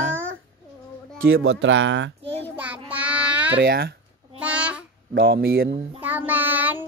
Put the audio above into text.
ជាបុត្រា ព្រះដ៏មាន